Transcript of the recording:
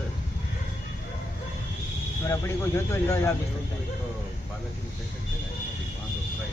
તમારે પડીકું જોતું હોય ને તો જ આપીશ તમને. એક બાલાજીનું પેકેટ છે ને, એમાંથી બાંધો.